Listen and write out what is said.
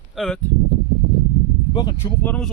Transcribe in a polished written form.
Evet. Bakın çubuklarımız.